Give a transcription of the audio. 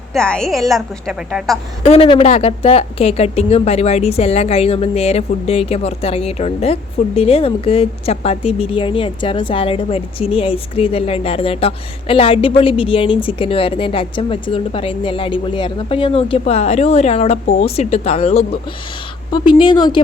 ഇഷ്ടമായി, എല്ലാവർക്കും ഇഷ്ടപ്പെട്ടു കേട്ടോ. അങ്ങനെ നമ്മുടെ അകത്തെ കേക്ക് കട്ടിങ്ങും പരിപാടീസ് എല്ലാം കഴിഞ്ഞ് നമ്മൾ നേരെ ഫുഡ് കഴിക്കാൻ പുറത്തിറങ്ങിയിട്ടുണ്ട്. ഫുഡിന് നമുക്ക് ചപ്പാത്തി, ബിരിയാണി, അച്ചാർ, സാലഡ്, മരിച്ചിനി, ഐസ്ക്രീം ഇതെല്ലാം ഉണ്ടായിരുന്നു കേട്ടോ. നല്ല അടിപൊളി ബിരിയാണിയും ചിക്കനും ആയിരുന്നു. എന്റെ അച്ഛൻ വെച്ചതുകൊണ്ട് പറയുന്നത് എല്ലാം അടിപൊളിയായിരുന്നു. അപ്പോൾ ഞാൻ നോക്കിയപ്പോൾ ആരോ ഒരാളവിടെ പോസ്റ്റ് ഇട്ട് തള്ളുന്നു. അപ്പോൾ പിന്നെ നോക്കിയപ്പോൾ.